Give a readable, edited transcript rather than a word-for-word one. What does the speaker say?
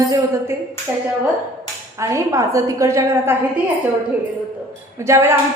जे होतं ते त्याच्यावर आणि माझं तिकडच्या घरात आहे ते याच्यावर ठेवलेलं होतं. ज्यावेळेला आम्ही.